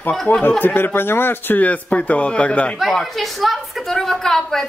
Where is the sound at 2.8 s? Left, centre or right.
Centre.